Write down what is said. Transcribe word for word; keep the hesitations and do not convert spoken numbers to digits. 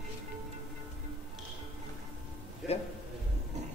Ja.